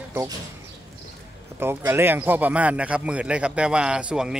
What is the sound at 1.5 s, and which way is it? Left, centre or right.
Speech, centre.